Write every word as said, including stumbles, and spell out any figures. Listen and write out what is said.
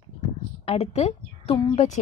അടുത്ത് തുമ്പ.